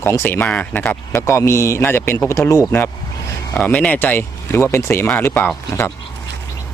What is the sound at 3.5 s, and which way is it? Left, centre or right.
Speech, centre.